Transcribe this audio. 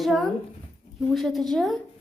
Yumuşatıcı.